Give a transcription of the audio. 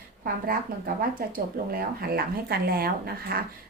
ความรักเหมือนกับว่าจะจบลงแล้วหันหลังให้กันแล้วนะคะ